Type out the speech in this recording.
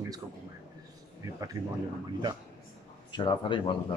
UNESCO come patrimonio dell'umanità. Ce la faremo allora.